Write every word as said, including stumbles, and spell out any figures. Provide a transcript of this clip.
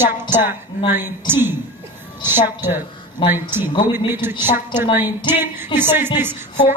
Chapter nineteen. Chapter nineteen. Go with me to chapter nineteen. He says this, for